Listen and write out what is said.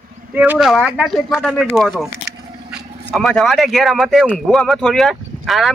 તે એવું રવાય જ ના પેટમાં. તમે જુઓ તો. આમાં જવા દે ઘેર, આમાં તે ઊંઘવું, આમાં થોડી વાર આરામ.